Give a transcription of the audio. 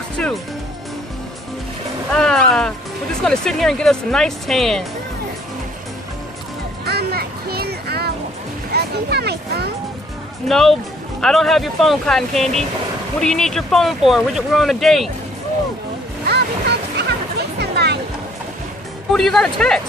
Too. We're just gonna sit here and get us a nice tan. Can you have my phone? No, I don't have your phone, Cotton Candy. What do you need your phone for? We're on a date. Oh, because I have to text somebody. Who do you gotta text?